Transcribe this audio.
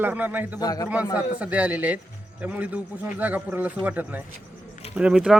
पुरणार नाही तर भरपूर माणसं आता सध्या आलेले आहेत, त्यामुळे इथं उपोषण जागा पुरेल असं वाटत नाही. म्हणजे मित्रांनो.